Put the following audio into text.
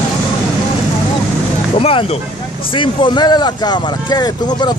Comando, sin ponerle la cámara, ¿qué es esto? Un operativo.